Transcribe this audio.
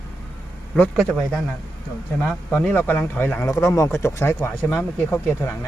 รถก็จะไปด้านนั้นใช่ไหมตอนนี้เรากำลังถอยหลังเราก็ต้องมองกระจกซ้ายขวาใช่ไหมเมื่อกี้เข้าเกียร์ถอยหลังนะ